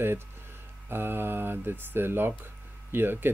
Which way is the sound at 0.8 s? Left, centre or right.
Right.